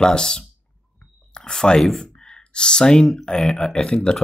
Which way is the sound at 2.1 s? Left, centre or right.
Centre.